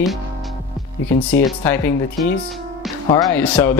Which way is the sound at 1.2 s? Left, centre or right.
Centre.